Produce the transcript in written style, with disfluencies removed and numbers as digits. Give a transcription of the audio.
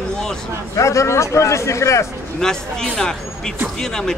Можна. Федорович теж сі хрест. На стінах, під стінами.